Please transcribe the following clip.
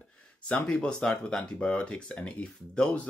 Some people start with antibiotics, and if those